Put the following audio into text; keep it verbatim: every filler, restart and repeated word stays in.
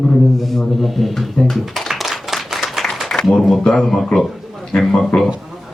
ಧನ್ಯವಾದಗಳು ಅಂತ ಹೇಳ್ತೀನಿ. Thank you. ಮೂರು ಮುದ್ದಾದ ಮಕ್ಕಳು, ಹೆಣ್ಮಕ್ಳು.